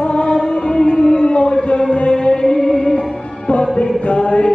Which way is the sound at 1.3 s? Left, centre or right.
Left.